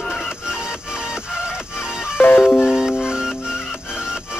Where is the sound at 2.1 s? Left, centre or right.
Left.